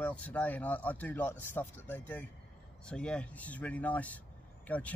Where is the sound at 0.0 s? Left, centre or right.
Centre.